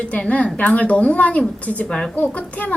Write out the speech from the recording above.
때는 양을 너무 많이 묻히지 말고 끝에만.